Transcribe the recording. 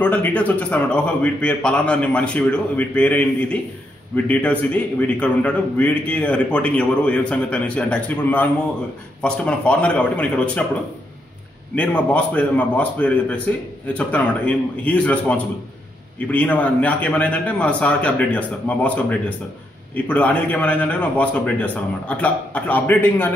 Total details వచ్చేస్తాయి అనమాట. ఓహో, వీడి పేరు పలానా అనే మనిషి వీడు, వీడి పేరు ఏంటి ఇది, వీడి డీటెయిల్స్ ఇది, వీడు ఇక్కడ ఉంటాడు, వీడికి రిపోర్టింగ్ ఎవరు, ఏం సంగతి అనేసి. అంటే యాక్చువల్లీ ఇప్పుడు మనము ఫస్ట్ మనం ఫారినర్ కాబట్టి మనం ఇక్కడ వచ్చినప్పుడు నేను మా బాస్ పేరు చెప్పేసి చెప్తాను అనమాట. He is responsible. ఇప్పుడు ఈయన నాకేమైనా అయిందంటే మా సార్కి అప్డేట్ చేస్తారు, మా బాస్కి అప్డేట్ చేస్తారు. ఇప్పుడు అనిల్కి ఏమైనా అయిందంటే మా బాస్కి అప్డేట్ చేస్తారు అనమాట. అట్లా అప్డేటింగ్.